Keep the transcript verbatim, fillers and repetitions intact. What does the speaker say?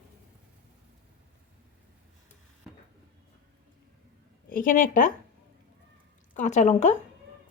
এখানে একটা কাঁচা লঙ্কা।